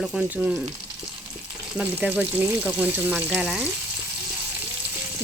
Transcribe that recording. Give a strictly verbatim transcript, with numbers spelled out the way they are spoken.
కొంచెం మగ్గుతాకు వచ్చినాయి, ఇంకా కొంచెం మగ్గాల.